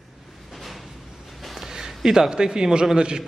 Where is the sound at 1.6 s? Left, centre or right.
Centre.